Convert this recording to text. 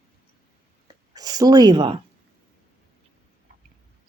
Слива.